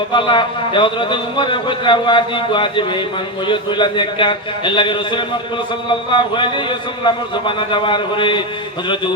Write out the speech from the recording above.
বালা। হযরত উমরে কইতরা ওয়াজিব ওয়াজিব, এই মানুষ মইয়ত অইলা নেককার। এর লাগি রাসূল মকবুল সাল্লাল্লাহু আলাইহি ওয়াসাল্লামর জমানা যাওয়ার পরে হযরত।